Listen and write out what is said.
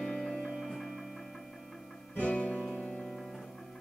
(no speech)